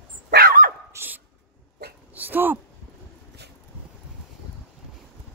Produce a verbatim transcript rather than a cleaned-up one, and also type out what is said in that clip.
Stop!